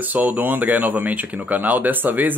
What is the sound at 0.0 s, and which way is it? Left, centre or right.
Speech, right.